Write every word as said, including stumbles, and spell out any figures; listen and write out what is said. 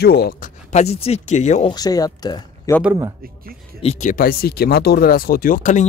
Yo'q. Pozitsiya ikkiga o'xshayapti. Yo birmi? Ikki, ikki. Ikki, pozitsiya ikki. Motorda расход yo'q. Qilingan.